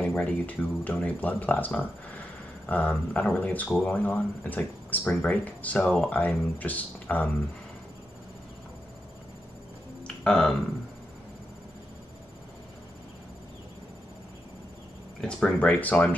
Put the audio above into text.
Getting ready to donate blood plasma. I don't really have school going on. It's like spring break, so I'm just, it's spring break, so I'm